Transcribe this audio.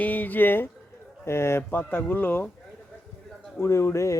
এই যে পাতাগুলো উড়ে উড়ে।